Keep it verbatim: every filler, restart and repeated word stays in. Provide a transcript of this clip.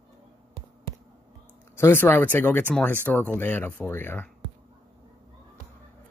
So this is where I would say go get some more historical data for you.